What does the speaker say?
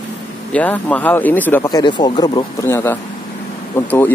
Ya, mahal. Ini sudah pakai defogger bro ternyata. Untuk